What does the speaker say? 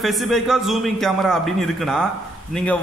ஸ்பெசிஃபிக்காக zooming camera அப்படின்னு இருக்குன்னா நீங்கள்